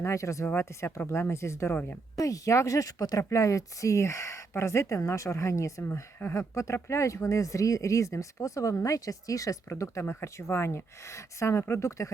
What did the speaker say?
Розвиватися проблеми зі здоров'ям. Як же ж потрапляють ці паразити в наш організм? Потрапляють вони з різним способом, найчастіше з продуктами харчування. Саме продукти